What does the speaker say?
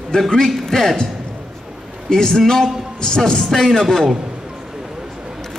The Greek debt is not sustainable.